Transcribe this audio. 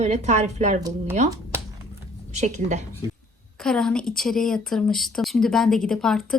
Böyle tarifler bulunuyor. Bu şekilde. Karahan'ı içeriye yatırmıştım. Şimdi ben de gidip artık